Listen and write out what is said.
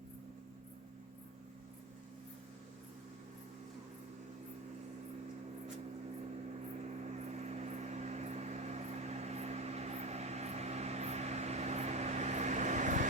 (no speech)